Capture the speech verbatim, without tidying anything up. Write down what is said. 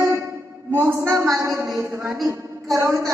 મોક્ષના માર્ગે લઈ જવાની કરુણતા.